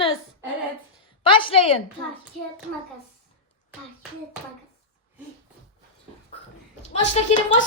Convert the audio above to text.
Evet. Başlayın. Taş, kağıt, makas. Taş, kağıt, makas. Başla Kerim, başla.